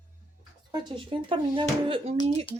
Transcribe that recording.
Słuchajcie, święta minęły mi.